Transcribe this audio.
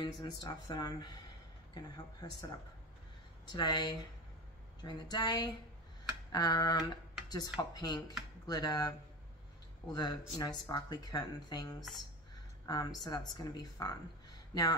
And stuff that I'm gonna help her set up today during the day. Just hot pink glitter, all the, you know, sparkly curtain things. So that's gonna be fun. Now,